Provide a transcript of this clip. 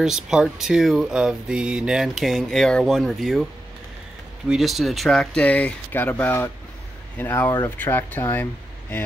Here's part two of the Nankang AR1 review. We just did a track day, got about an hour of track time,